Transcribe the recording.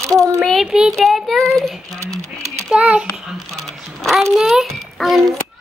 Well, maybe that Anne.